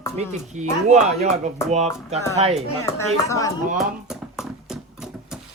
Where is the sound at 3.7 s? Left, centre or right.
Centre.